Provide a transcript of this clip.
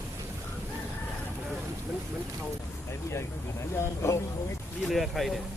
ไหนผู้ใหญ่อยู่ไหน นี่เรือใครเนี่ย?